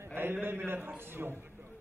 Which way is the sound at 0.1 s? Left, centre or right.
Right.